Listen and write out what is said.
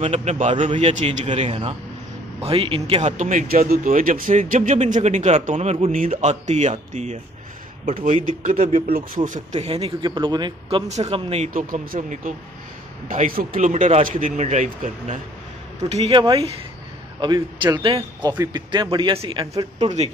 मैंने अपने बार्बर भैया चेंज करे हैं ना भाई, इनके हाथों में एक जादू तो है, जब जब इनसे कटिंग कराता हूँ ना मेरे को नींद आती ही आती है। बट वही दिक्कत है, अभी अपन लोग सो सकते हैं नहीं, क्योंकि अपन लोगों ने कम से कम नहीं तो 250 किलोमीटर आज के दिन में ड्राइव करना है। तो ठीक है भाई, अभी चलते हैं, कॉफ़ी पीते हैं बढ़िया सी, एंड फिर टूर देखिए।